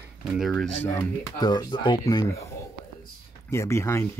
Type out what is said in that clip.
And there is the opening. Yeah, behind.